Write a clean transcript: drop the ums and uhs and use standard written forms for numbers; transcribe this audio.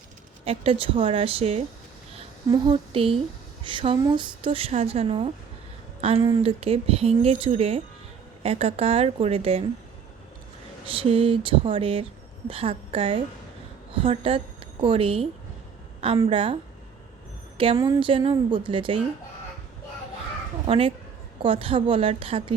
একটা ঝড় আসে, মুহূর্তেই সমস্ত সাজানো আনন্দকে ভেঙে চুরে একাকার করে দেয়। সেই ঝড়ের ধাক্কায় হঠাৎ করেই আমরা কেমন যেন বদলে যাই। অনেক কথা বলার থাকলে।